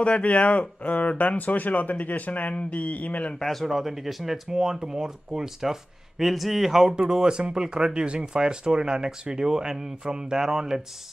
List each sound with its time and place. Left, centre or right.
0.0 s speech: left
3.3 s speech: centre